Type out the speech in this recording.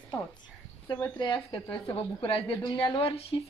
Toți. Să vă trăiască toți, să vă bucurați de dumnealor și